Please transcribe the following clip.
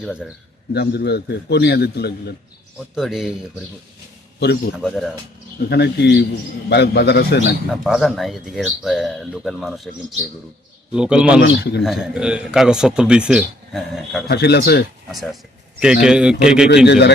বাজারের। জামজুর বাজার থেকে কোন নিয়ে যেতে লাগলেন? ও তো এটি হরিপুর। হরিপুর। হ্যাঁ, বাজারে। ওখানে কি বাজার আছে নাকি? না, বাজার নাই, এদিকে লোকাল মানুষে কিনছে গরু। লোকাল মানুষ। কিনছে। কাগজপত্র দিছে? হ্যাঁ, কাগজ। হাসিল আছে? আছে আছে। কে কে কে কে কিনছে? যারা।